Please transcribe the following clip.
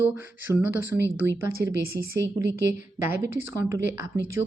0.25-এর বেশি, সেইগুলিকে ডায়াবেটিস কন্ট্রোলে আপনি চোখ।